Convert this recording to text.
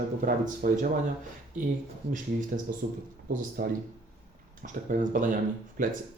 Poprawić swoje działania i myśliwi w ten sposób pozostali, że tak powiem, z badaniami w plecy.